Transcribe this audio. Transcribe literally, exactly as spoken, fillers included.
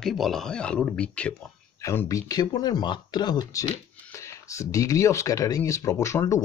বলা হয় আলোর বিক্ষেপণ। এখন বিক্ষেপণের মাত্রা হচ্ছে, degree of scattering is proportional to.